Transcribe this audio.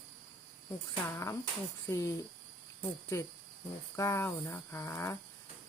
63 64 67 69 นะคะ